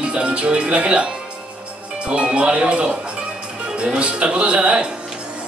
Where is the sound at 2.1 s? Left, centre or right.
Right.